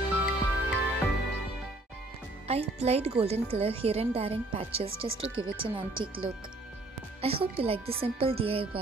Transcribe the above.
I applied golden color here and there in patches just to give it an antique look. I hope you like the simple DIY.